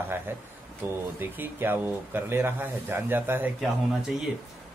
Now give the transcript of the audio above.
है। तो देखिए क्या वो कर ले रहा है, जान जाता है क्या होना चाहिए।